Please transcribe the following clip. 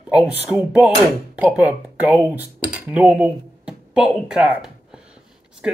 Old school bottle, proper gold, normal bottle cap. Let's get